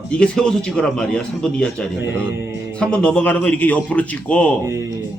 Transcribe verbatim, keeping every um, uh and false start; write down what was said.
이게 세워서 찍으란 말이야. 삼 분 이하짜리들은. 예. 삼 분 넘어가는 거 이렇게 옆으로 찍고 예.